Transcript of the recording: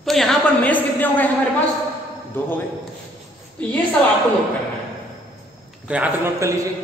तो यहां पर मेश कितने हो गए हमारे पास, 2 हो गए। तो ये सब आपको नोट करना है, तो यहां तक नोट कर लीजिए।